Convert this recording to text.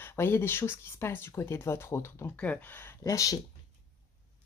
Vous voyez, des choses qui se passent du côté de votre autre. Donc, lâchez.